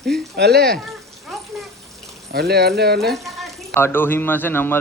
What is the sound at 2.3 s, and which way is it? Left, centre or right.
Speech, right.